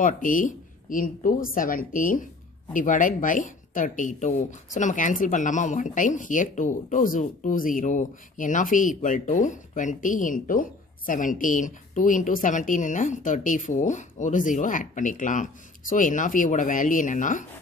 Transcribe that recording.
40 into 17 divided by 32. So நம்ம cancel பண்ணலாமா? One time here 2 2 2 0. N of A equal to 20 into 17. 2 into 17 என்ன? 34. ஒரு 0 add பண்ணிக்கலாம். So N of ஏவோட value என்னென்னா